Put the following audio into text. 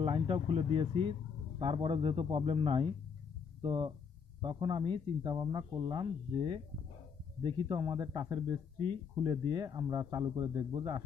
লাইনটাও খুলে দিয়েছি, তারপরে যেহেতু প্রবলেম নাই, তো তখন আমি চিন্তা ভাবনা করলাম যে দেখি তো আমাদের টাচের বেসটি খুলে দিয়ে আমরা চালু করে দেখব যে।